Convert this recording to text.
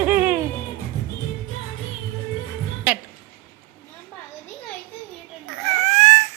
ഞാൻ പകുതി കഴിച്ചു കഴിഞ്ഞിട്ടുണ്ട്.